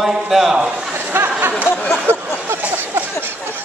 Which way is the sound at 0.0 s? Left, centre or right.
Centre.